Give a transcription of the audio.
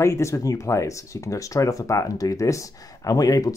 Played this with new players, so you can go straight off the bat and do this. And what you're able